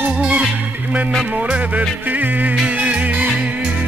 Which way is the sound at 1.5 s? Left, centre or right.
Right.